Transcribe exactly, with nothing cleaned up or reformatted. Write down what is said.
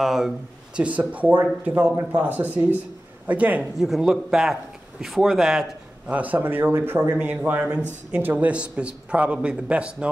Uh, to support development processes. Again, you can look back before that, uh, some of the early programming environments. Interlisp is probably the best known.